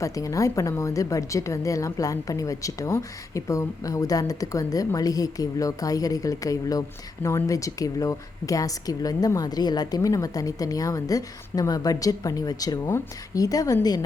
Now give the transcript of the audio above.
பார்த்திங்கன்னா, இப்போ நம்ம வந்து பட்ஜெட் வந்து எல்லாம் பிளான் பண்ணி வச்சுட்டோம். இப்போ உதாரணத்துக்கு வந்து மளிகைக்கு இவ்வளோ, காய்கறிகளுக்கு இவ்வளோ, நான்வெஜ்ஜுக்கு இவ்வளோ, கேஸ்க்கு இவ்வளோ, இந்த மாதிரி எல்லாத்தையுமே நம்ம தனித்தனியாக வந்து நம்ம பட்ஜெட் பண்ணி வச்சுருவோம். இதை வந்து என்ன